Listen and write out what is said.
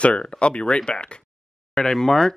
Third. I'll be right back. All right, I marked